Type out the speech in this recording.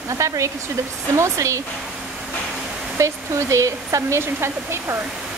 The fabric should smoothly fit to the sublimation transfer paper.